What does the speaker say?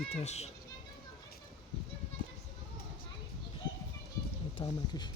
Też. Tam jakiś.